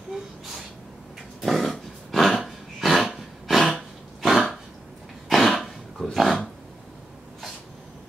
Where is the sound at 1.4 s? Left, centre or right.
Centre.